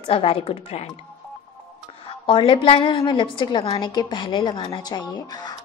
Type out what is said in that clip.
It's a very good brand. और lip liner हमें lipstick लगाने के पहले लगाना चाहिए।